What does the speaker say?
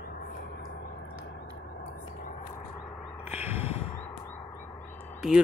Beautiful.